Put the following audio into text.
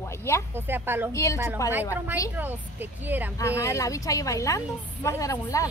Allá. O sea, para los, y el para los maestros que quieran. Ajá, la bicha ahí bailando, va a ser a un lado.